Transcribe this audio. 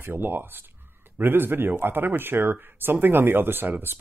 Feel lost. But in this video, I thought I would share something on the other side of the